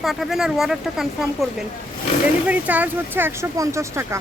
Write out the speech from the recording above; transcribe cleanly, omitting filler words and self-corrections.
পাঠাবেন আর অর্ডারটা কনফার্ম করবেন। ডেলিভারি চার্জ হচ্ছে 150 টাকা।